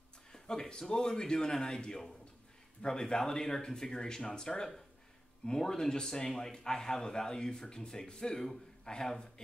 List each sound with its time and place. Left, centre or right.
0.3 s a man's voice: centre